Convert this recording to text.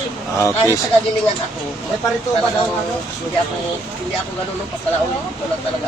Okay. Kahit taga-gilingan ako, talagang hindi ako ganun nung pagkalaon. Dito lang talaga.